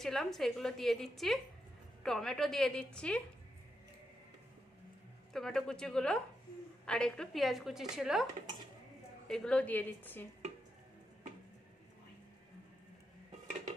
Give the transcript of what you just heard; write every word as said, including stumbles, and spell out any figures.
ছিলাম সেগুলো দিয়ে দিচ্ছি। টমেটো দিয়ে দিচ্ছি, টমেটো কুচিগুলো, আর একটু পেঁয়াজ কুচি ছিল এগুলো দিয়ে দিচ্ছি।